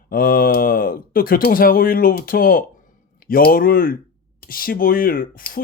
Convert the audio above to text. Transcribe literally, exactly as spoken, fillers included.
어, 또 교통사고일로부터 열흘 십오 일 후.